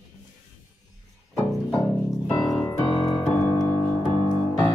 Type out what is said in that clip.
(no speech)